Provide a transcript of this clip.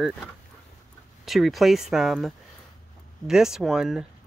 To replace them. This one